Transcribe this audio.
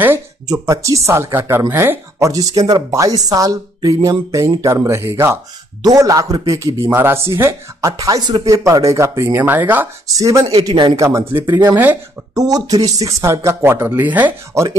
है जो 25 साल का टर्म है और जिसके अंदर 22 साल premium paying term रहेगा। 2 लाख रुपए की बीमा राशि है, 28 रुपए पर डे का प्रीमियम आएगा, 789 का मंथली प्रीमियम है, 2365 का क्वार्टरली है और।